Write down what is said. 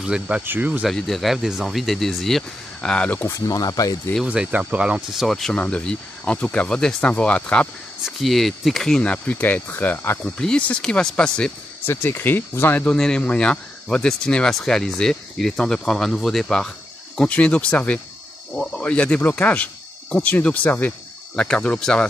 Vous êtes battu, vous aviez des rêves, des envies, des désirs. Le confinement n'a pas aidé, vous avez été un peu ralenti sur votre chemin de vie. En tout cas, votre destin vous rattrape. Ce qui est écrit n'a plus qu'à être accompli. C'est ce qui va se passer. C'est écrit, vous en avez donné les moyens, votre destinée va se réaliser. Il est temps de prendre un nouveau départ. Continuez d'observer. Oh, il y a des blocages. Continuez d'observer. La carte de l'observation.